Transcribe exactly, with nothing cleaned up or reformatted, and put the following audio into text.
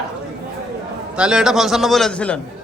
তাহলে এটা পঞ্চান্ন বলে দিছিলেন।